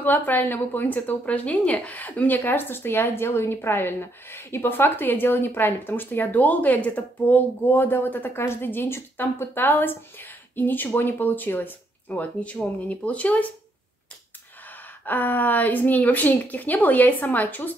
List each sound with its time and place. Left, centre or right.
0.0 s a woman's voice: left
15.0 s a woman's voice: left